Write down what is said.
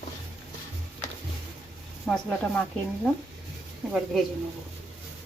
মশলাটা মাখিয়ে নিলাম, এবার ভেজে নেব।